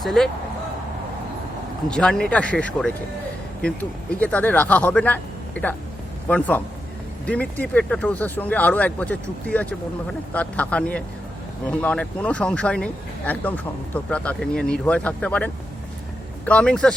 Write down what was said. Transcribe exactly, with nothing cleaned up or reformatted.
এসএলে জার্নিটা শেষ করেছে, কিন্তু এই যে তাদের রাখা হবে না, এটা কনফার্ম। দিমিত্রি পেট্রাটোসের সঙ্গে আরও এক বছর চুক্তি আছে মোহনবাগানে, তার থাকা নিয়ে মোহনবাগানের কোনো সংশয় নেই, একদম সমর্থকরা তাকে নিয়ে নির্ভয় থাকতে পারেন। কামিংসের।